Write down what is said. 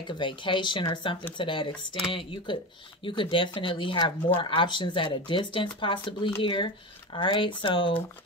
A vacation or something to that extent. You could definitely have more options at a distance possibly here. All right, so